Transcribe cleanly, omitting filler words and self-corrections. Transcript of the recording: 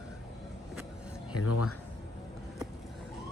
เห็นปะวะ